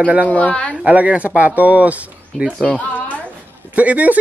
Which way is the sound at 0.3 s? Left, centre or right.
Left.